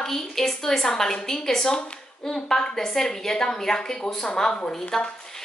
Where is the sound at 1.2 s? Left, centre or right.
Centre.